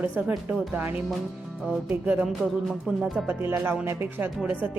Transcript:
थोडंसं घट्ट होतं आणि मग ते गरम करून मग पुन्हा चपातीला लावण्यापेक्षा थोडंसं.